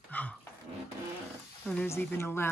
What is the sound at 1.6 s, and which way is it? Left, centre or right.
Speech, centre.